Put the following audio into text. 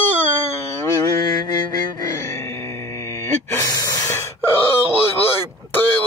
I look like Taylor.